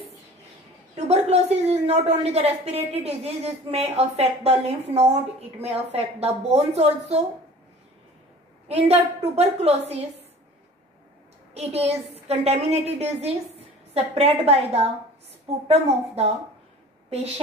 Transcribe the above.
Tuberculosis is not only the respiratory disease, it may affect the lymph node, it may affect the bones also. In the tuberculosis, it is contaminated disease spread by the sputum of the patient.